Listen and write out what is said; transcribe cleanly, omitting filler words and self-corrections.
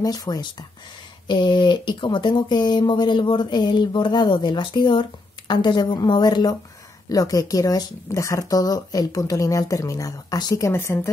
Mes fue esta. Y como tengo que mover el bordado del bastidor, antes de moverlo lo que quiero es dejar todo el punto lineal terminado. Así que me centré.